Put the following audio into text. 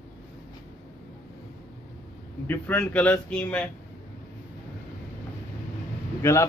Different colour scheme है, गला।